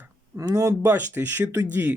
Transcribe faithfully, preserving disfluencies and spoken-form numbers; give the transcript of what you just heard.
Ну, от бачите, ще тоді.